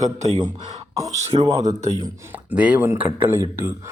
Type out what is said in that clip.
ஆசீர்வாதத்தையும் தேவன் கட்டளையிட்டு.